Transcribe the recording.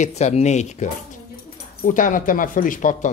Kétszer négy kört. Utána te már föl is pattan.